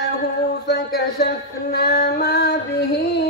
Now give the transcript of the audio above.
فكشفنا ما به.